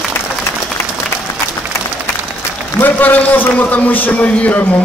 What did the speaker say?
Ми переможемо, тому що ми віримо.